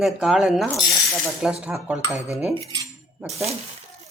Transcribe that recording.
ಕಾಳನ್ನು ಒಂದು ಅರ್ಧ ಬಟ್ಲಷ್ಟು ಹಾಕ್ಕೊಳ್ತಾ ಇದ್ದೀನಿ. ಮತ್ತು.